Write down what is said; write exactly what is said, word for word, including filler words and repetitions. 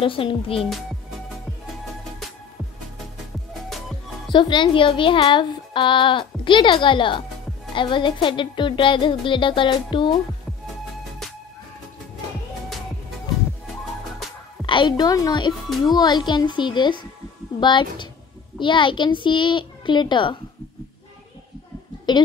Fluorescent green. So friends, here we have a glitter color. I was excited to try this glitter color too. I don't know if you all can see this, but yeah, I can see glitter. It is.